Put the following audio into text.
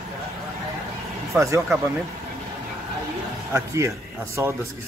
E fazer o acabamento aqui, as soldas que